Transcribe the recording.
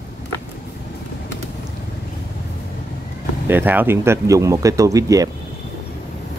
Để tháo thì chúng ta dùng một cái tô vít dẹp.